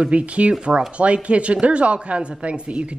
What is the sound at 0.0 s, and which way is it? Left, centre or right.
A woman's voice, right.